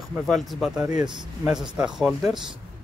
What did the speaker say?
Έχουμε βάλει τις μπαταρίες μέσα στα holders.